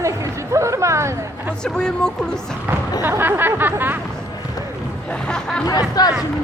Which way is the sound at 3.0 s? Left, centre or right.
Right.